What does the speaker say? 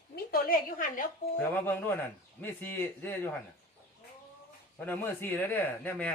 มีตัวเลขอยู่หันแล้วปู เผื่อว่าเบิ่งด้วยนั่นมีซีเด้อยู่หั่นน่ะเพิ่นเอามือซีแล้วเด้เนี่ยแม่